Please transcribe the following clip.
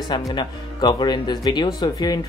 I'm gonna cover in this video. So if you're